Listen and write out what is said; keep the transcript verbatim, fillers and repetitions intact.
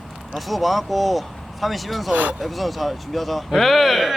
나 수고 많았고 삼 일 쉬면서 에프선 잘 준비하자. 네.